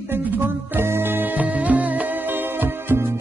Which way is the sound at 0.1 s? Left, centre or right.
Right.